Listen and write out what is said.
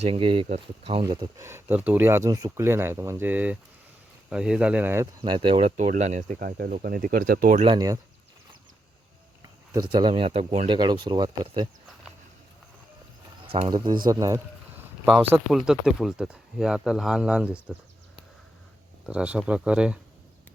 शेंगे हे करतात, खाऊन जातात. तर तोरी अजून सुकले नाहीत, म्हणजे हे झाले नाहीत, नाही तर एवढ्यात तोडला नाही ते. काय काय लोकांनी तिकडच्या तोडला नाही आहेत. तर चला, मी आता गोंडे काढूक सुरुवात करते. चांगले तर दिसत नाहीत, पावसात फुलतात ते फुलतात. हे आता लहान लहान दिसतात. तर अशा प्रकारे.